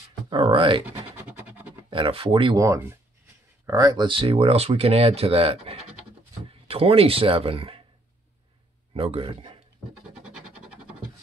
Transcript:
All right. And a 41. All right, let's see what else we can add to that. 27. No good.